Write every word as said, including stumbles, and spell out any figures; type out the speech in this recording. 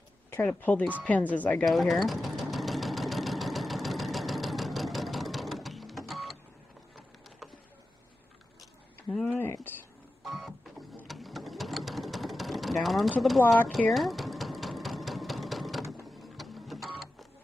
Try to pull these pins as I go here. All right. Down onto the block here.